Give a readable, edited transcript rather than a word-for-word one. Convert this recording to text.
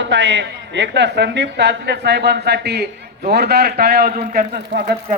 आहे. एकदा संदीप ताजने साहेबांसाठी जोरदार टाळ्या वाजवून त्यांचं स्वागत करा.